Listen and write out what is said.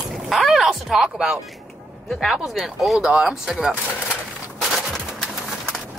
I don't know what else to talk about. This apple's getting old, dog. I'm sick of it.